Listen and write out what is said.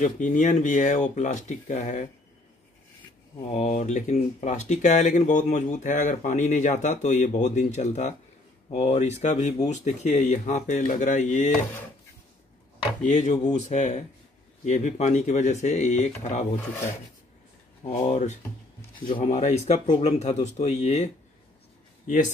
जो पिनियन भी है वो प्लास्टिक का है, और लेकिन प्लास्टिक का है लेकिन बहुत मजबूत है। अगर पानी नहीं जाता तो ये बहुत दिन चलता। और इसका भी बूश देखिए यहाँ पे लग रहा है, ये जो बूश है ये भी पानी की वजह से ये ख़राब हो चुका है। और जो हमारा इसका प्रॉब्लम था दोस्तों, ये।